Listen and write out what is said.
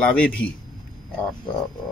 अलावे भी।